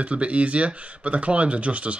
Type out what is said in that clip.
Little bit easier, but the climbs are just as